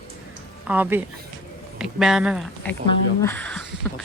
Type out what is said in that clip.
Abi ekmeğimi ver. Ekmeğimi.